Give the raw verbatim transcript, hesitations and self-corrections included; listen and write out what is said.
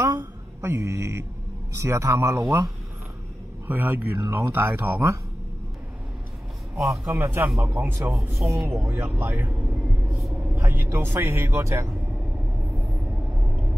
不如試下探下路啊，去下元朗大棠啊！哇！今日真係唔係講笑，風和日麗啊，係熱到飛起嗰隻。